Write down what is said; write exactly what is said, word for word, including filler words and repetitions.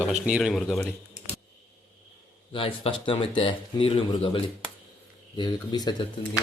First ನೀರುಳ್ಳಿ ಮುರುಗ ಬಲಿ guys. First ಮತ್ತೆ ನೀರುಳ್ಳಿ ಮುರುಗ ಬಲಿ. ಬೀಸ.